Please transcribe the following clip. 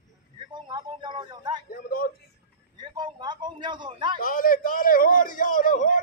ရေကုန်းငါးကုန်းမြောက်တော့လိုက် ရမတော့ ရေကုန်းငါးကုန်းမြောက်ဆိုလိုက် တားလေတားလေဟိုဒီရောက်တော့ဟို။